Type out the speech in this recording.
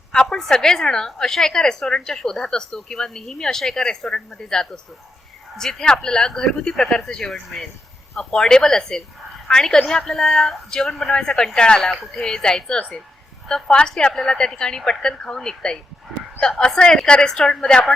आपण सगळेजण अशा एका रेस्टॉरंटच्या शोधात असतो किंवा नेहमी अशा एका रेस्टॉरंटमध्ये जात असतो जिथे आपल्याला घरगुती प्रकारचं जेवण मिळेल, अफोर्डेबल असेल आणि कधी आपल्याला जेवण बनवायचा कंटाळा आला, कुठे जायचं असेल तर फास्टली आपल्याला त्या ठिकाणी पटकन खाऊन निघता येईल. तर असं एका रेस्टॉरंटमध्ये आपण.